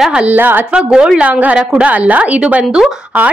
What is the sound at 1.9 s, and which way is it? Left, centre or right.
Speech, right.